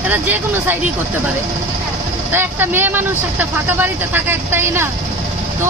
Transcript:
এরা যে কোনো সাইডই করতে পারে। তাই একটা মেয়ে মানুষ একটা ফাঁকা বাড়িতে থাকা একটাই না তো।